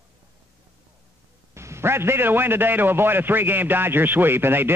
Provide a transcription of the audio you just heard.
Reds needed a win today to avoid a three-game Dodger sweep, and they did.